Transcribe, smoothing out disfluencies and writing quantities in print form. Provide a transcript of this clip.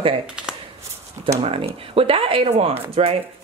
Okay, don't mind me. With that Eight of Wands, right?